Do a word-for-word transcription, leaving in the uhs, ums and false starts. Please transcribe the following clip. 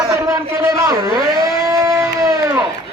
परिधान केलेला हो.